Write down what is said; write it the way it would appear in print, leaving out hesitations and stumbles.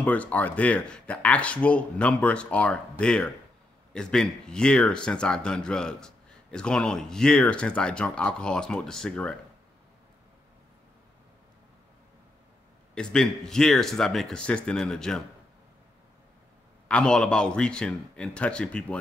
Numbers are there. The actual numbers are there. It's been years since I've done drugs. It's going on years since I drunk alcohol, smoked a cigarette. It's been years since I've been consistent in the gym. I'm all about reaching and touching people.